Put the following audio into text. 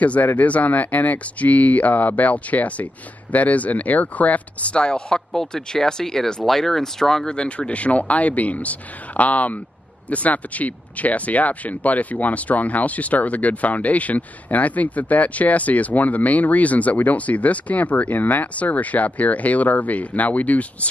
Is that it is on that NXG Bal chassis. That is an aircraft style huck bolted chassis. It is lighter and stronger than traditional I-beams. It's not the cheap chassis option, but if you want a strong house, you start with a good foundation. And I think that that chassis is one of the main reasons that we don't see this camper in that service shop here at Haylett RV. Now, we do